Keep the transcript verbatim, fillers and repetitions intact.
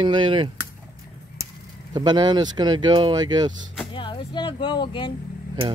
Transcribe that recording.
Later. The banana's gonna go, I guess. Yeah, it's gonna grow again. Yeah.